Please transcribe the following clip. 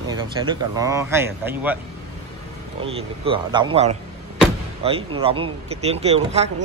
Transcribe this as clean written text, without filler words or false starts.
Dòng xe Đức là nó hay ở cái như vậy. Có nhìn cái cửa đóng vào này. Đấy, nó đóng cái tiếng kêu nó khác.